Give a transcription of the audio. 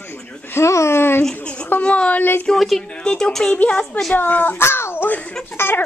Come on, let's go to little baby hospital. Oh!